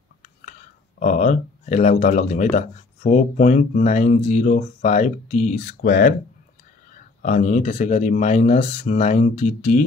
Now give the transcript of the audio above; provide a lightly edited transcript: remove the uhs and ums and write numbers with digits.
अर यसलाई उता लगिदिउँ है त, 4.905 t square अनि त्यसै गरी माइनस 90 टी।